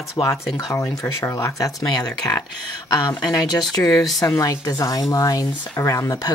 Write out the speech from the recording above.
That's Watson calling for Sherlock. That's my other cat. And I just drew some like design lines around the